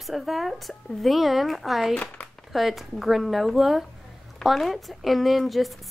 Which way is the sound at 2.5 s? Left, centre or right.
Centre.